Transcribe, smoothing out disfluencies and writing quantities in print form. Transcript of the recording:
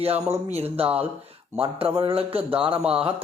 முடியாமலும் இருந்தால் மற்றவர்களுக்கு தானமாக.